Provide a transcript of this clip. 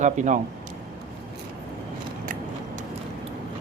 ครับพี่น้อง